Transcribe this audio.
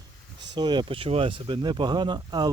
Соя почуває себе непогано, але.